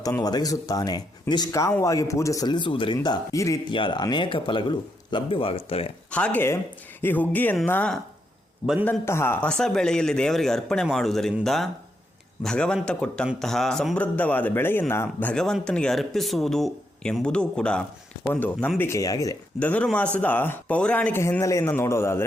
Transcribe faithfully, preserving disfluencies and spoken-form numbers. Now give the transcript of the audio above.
ಒದಗಿಸುತ್ತಾನೆ. ನಿಷ್ಕಾಮವಾಗಿ ಪೂಜೆ ಸಲ್ಲಿಸುವುದರಿಂದ ಈ ರೀತಿಯಾದ ಅನೇಕ ಫಲಗಳು ಲಭ್ಯವಾಗುತ್ತವೆ. ಹಾಗೆ ಈ ಹುಗ್ಗಿಯನ್ನ ಬಂದಂತಹ ಹೊಸ ಬೆಳೆಯಲ್ಲಿ ದೇವರಿಗೆ ಅರ್ಪಣೆ ಮಾಡುವುದರಿಂದ ಭಗವಂತ ಕೊಟ್ಟಂತಹ ಸಮೃದ್ಧವಾದ ಬೆಳೆಯನ್ನು ಭಗವಂತನಿಗೆ ಅರ್ಪಿಸುವುದು ಎಂಬುದು ಕೂಡ ಒಂದು ನಂಬಿಕೆಯಾಗಿದೆ. ಧನುರ್ಮಾಸದ ಪೌರಾಣಿಕ ಹಿನ್ನೆಲೆಯನ್ನು ನೋಡೋದಾದರೆ.